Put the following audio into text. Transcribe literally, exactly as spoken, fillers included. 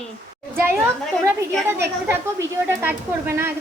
যাই হোক, তোমরা ভিডিওটা দেখতে থাকো, ভিডিওটা কাট করবে না।